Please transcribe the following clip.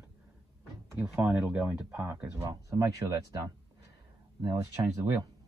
You'll find it'll go into park as well. So make sure that's done. Now let's change the wheel.